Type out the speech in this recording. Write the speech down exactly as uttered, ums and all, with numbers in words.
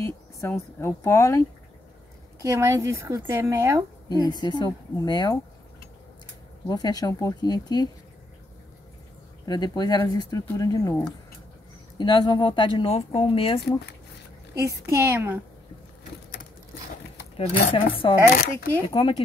São é o pólen. Que mais escuta é mel. Isso, esse é o mel. Vou fechar um pouquinho aqui, pra depois elas estruturam de novo. E nós vamos voltar de novo com o mesmo esquema. Pra ver se ela sobe. Essa aqui? E como aqui